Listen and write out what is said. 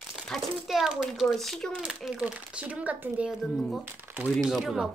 받침대하고 이거 식용 이거 기름 같은데요, 넣는 거? 오일인가 보다. 기름하고.